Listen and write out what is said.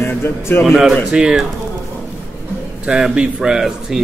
Man, tell me 1 out of 10. Time beef fries, 10.